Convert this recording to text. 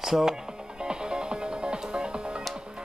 So.